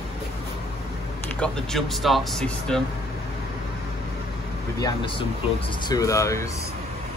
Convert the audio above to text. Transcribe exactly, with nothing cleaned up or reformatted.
You've got the jump start system with the Anderson plugs, there's two of those.